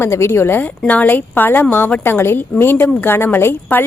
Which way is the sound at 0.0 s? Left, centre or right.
Left.